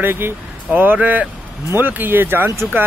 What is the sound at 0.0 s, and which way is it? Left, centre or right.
Speech, right.